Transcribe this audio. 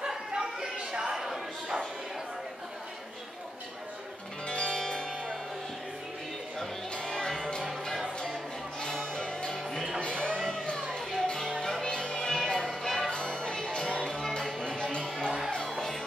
Don't get shy.